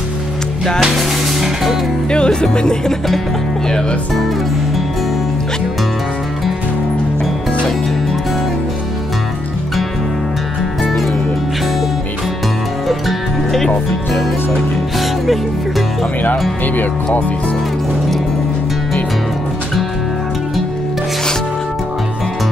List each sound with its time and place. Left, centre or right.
0.7 s speech: centre
2.0 s music: left